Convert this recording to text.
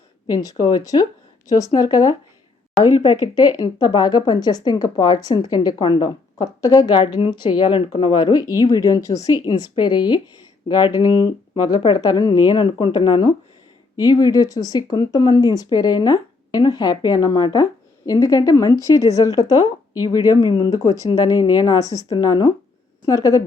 పెంచుకోవచ్చు. చూస్తున్నారు కదా, ఆయిల్ ప్యాకెట్టే ఇంత బాగా పనిచేస్తే ఇంకా పాట్స్ ఎందుకండి కొనడం. కొత్తగా గార్డెనింగ్ చేయాలనుకున్న వారు ఈ వీడియోని చూసి ఇన్స్పైర్ అయ్యి గార్డెనింగ్ మొదలు పెడతారని నేను అనుకుంటున్నాను. ఈ వీడియో చూసి కొంతమంది ఇన్స్పైర్ అయినా నేను హ్యాపీ అన్నమాట. ఎందుకంటే మంచి రిజల్ట్తో ఈ వీడియో మీ ముందుకు వచ్చిందని నేను ఆశిస్తున్నాను. చూస్తున్నారు కదా.